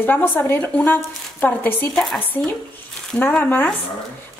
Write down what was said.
Vamos a abrir una partecita así, nada más.